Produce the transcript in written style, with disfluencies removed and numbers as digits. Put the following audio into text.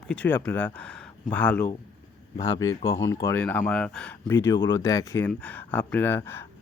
কিছুই আপনারা ভালোভাবে গ্রহণ করেন, আমার ভিডিওগুলো দেখেন আপনারা।